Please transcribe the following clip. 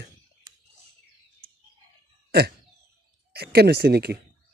কেন হয়েছে নাকি?